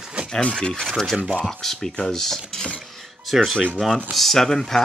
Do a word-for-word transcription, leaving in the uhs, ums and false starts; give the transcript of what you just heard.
empty friggin' box because seriously, one seven packs.